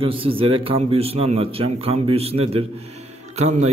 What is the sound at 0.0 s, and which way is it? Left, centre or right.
A man's voice, right.